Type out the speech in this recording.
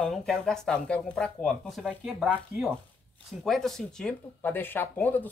Eu não quero gastar, não quero comprar cola. Então você vai quebrar aqui, ó, 50 centímetros para deixar a ponta do